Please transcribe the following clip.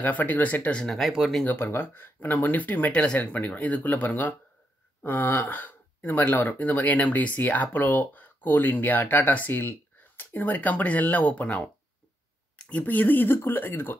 Particular செக்டர்ஸ்னாக்கா இப்போ நீங்கள் பாருங்க, இப்போ நம்ம நிஃப்டி மெட்டலை செலக்ட் பண்ணிக்கிறோம். இதுக்குள்ளே பாருங்க, இந்த மாதிரிலாம் வரும். இந்த மாதிரி NMDC, Apollo, Coal India, Tata Steel, இந்த மாதிரி கம்பெனிஸ் எல்லாம் ஓப்பன் ஆகும். இப்போ இதுக்குள்ளே இருக்கும்.